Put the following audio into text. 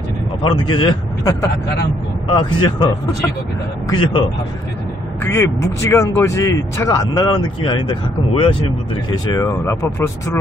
아, 바로 느껴져요? 밑에 딱 깔아앉고. 아, 그죠? 묵직하게 나가는. 그죠? 바로 느껴지네요. 그게 묵직한 거지 차가 안 나가는 느낌이 아닌데 가끔 오해하시는 분들이 계셔요. 라파 플러스 2를.